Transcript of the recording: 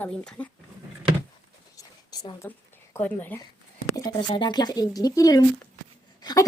Alayım bir tane. İşte ikisini aldım. Koydum böyle. Evet arkadaşlar, ben kıyafetlerimi giyinip geliyorum. Ay.